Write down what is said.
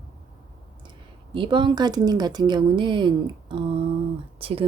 2번 카드님 같은 경우는 지금